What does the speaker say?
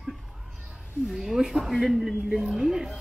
អូយលិនលិនលិននេះ។